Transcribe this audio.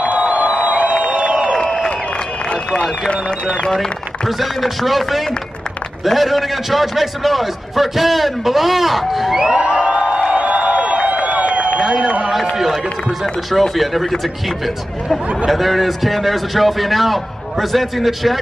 High five, get on up there, buddy. Presenting the trophy, the head hoonigan in charge, make some noise for Ken Block. Now you know how I feel. I get to present the trophy. I never get to keep it. And there it is, Ken, there's the trophy. And now, presenting the check.